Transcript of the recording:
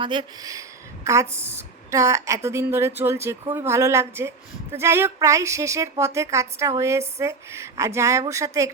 আমাদের কাজটা এতদিন ধরে চলছে, খুবই ভালো লাগছে। তো যাই হোক, প্রায় শেষের পথে কাজটা হয়ে এসছে। আর জামাইবাবুর সাথে।